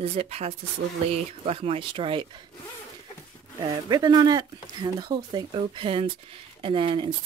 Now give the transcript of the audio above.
The zip has this lovely black and white stripe ribbon on it, and the whole thing opens, and then